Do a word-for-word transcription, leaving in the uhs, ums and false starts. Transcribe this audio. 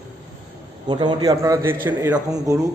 মোটামুটি আপনারা দেখছেন এরকম গরু।